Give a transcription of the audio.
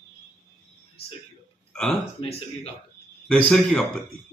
नैसर्गिक आपत्ती. नैसर्गिक आपत्ती.